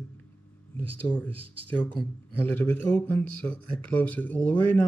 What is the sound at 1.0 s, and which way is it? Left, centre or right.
Speech, centre.